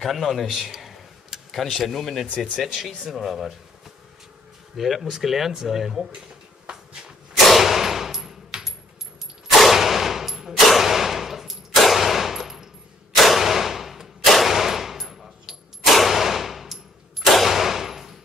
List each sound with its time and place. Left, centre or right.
0.0 s a man's voice: centre
2.2 s speech: centre
2.6 s speech: centre
4.7 s speech: centre
6.6 s a sound: centre
7.4 s clang: centre
9.5 s gunshot: centre
13.1 s a sound: centre